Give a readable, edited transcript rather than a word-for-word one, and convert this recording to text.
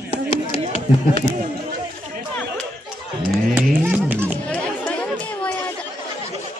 Ay.